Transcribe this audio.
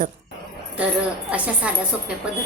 तर अशा साध्या सोप्या पद्धती.